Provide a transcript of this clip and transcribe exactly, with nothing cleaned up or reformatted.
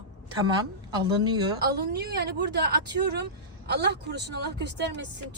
Tamam, alınıyor. Alınıyor yani. Burada atıyorum, Allah korusun, Allah göstermesin.